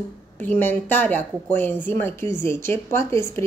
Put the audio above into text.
Suplimentarea cu coenzimă Q10 poate sprijini.